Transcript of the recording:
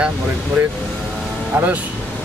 Murid-murid harus.